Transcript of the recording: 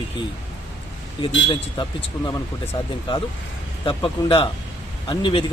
ఇక దీంట్లో నుంచి తప్పించుకుందాం అనుకుంటే సాధ్యం కాదు. తప్పకుండా అన్ని వేదిక.